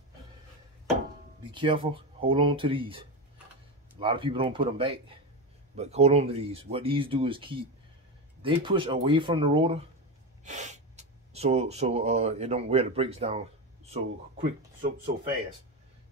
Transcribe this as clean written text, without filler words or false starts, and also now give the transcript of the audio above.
Be careful, hold on to these. A lot of people don't put them back, but hold on to these. What these do is keep, they push away from the rotor, so it don't wear the brakes down so quick, so fast.